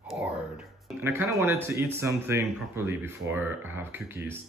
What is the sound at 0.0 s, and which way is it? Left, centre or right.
Speech, centre.